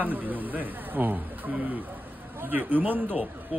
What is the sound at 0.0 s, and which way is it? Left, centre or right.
Speech, right.